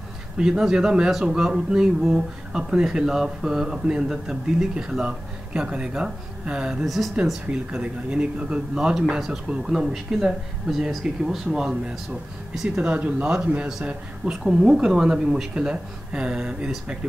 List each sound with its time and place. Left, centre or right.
0.4 s speech: centre